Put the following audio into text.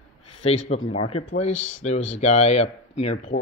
Facebook Marketplace. There was a guy up near